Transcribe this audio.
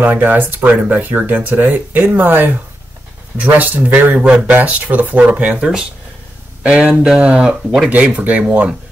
On, guys? It's Brandon back here again today in my dressed in very red best for the Florida Panthers. And what a game for game one.